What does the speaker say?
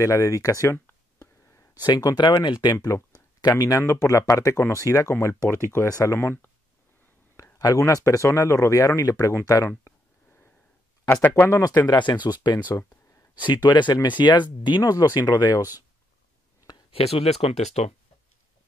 De la dedicación. Se encontraba en el templo, caminando por la parte conocida como el Pórtico de Salomón. Algunas personas lo rodearon y le preguntaron: ¿Hasta cuándo nos tendrás en suspenso? Si tú eres el Mesías, dínoslo sin rodeos. Jesús les contestó: